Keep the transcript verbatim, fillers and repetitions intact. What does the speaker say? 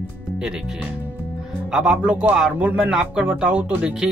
ये देखिए, अब आप लोग को आर्मोल में नाप कर बताऊँ तो देखिए।